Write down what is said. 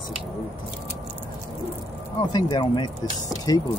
I don't think they don't make this cable.